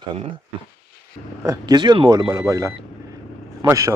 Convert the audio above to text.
Karnını. Heh, geziyor mu oğlum arabayla? Maşallah.